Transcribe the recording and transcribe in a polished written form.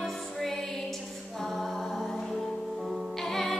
Afraid to fly. And